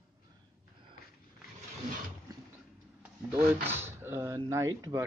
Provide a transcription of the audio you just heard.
Though it's night, but